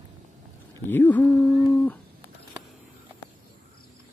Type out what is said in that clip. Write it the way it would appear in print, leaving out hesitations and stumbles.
Yuhu.